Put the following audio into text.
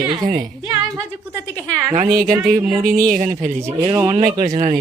এখানে দিয়ে আমি ভাবছি কোথা থেকে, হ্যাঁ নানি এখান থেকে মুড়ি নিয়ে এখানে ফেলেছে, এরকম অন্যায় করেছে নানি।